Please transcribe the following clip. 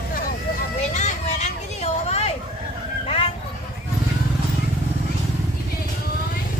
Nguyễn ơi, Nguyễn ăn cái gì ơi? Đang.